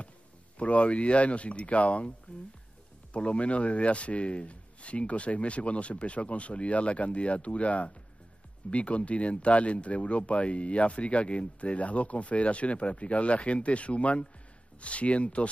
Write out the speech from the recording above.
Probabilidades nos indicaban, por lo menos desde hace 5 o 6 meses cuando se empezó a consolidar la candidatura bicontinental entre Europa y África, que entre las dos confederaciones, para explicarle a la gente, suman 100.